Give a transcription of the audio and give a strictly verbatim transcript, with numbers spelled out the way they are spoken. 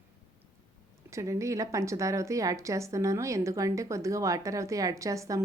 చూడండి, ఇలా పంచదార అయితే యాడ్ చేస్తున్నాను. ఎందుకంటే కొద్దిగా వాటర్ అయితే యాడ్ చేస్తాం.